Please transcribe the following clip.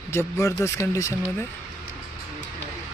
जबरदस्त कंडिशनमध्ये.